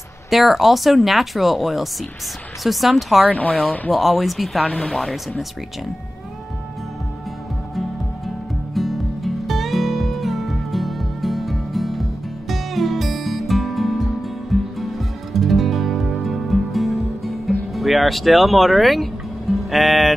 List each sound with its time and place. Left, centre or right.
0.3 s speech: centre
3.3 s speech: left
3.9 s speech: centre
4.6 s speech: left
4.9 s speech: centre
8.7 s music: centre